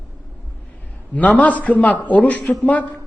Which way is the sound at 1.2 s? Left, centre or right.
Left.